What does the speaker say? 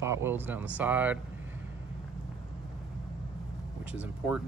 Spot welds down the side, which is important.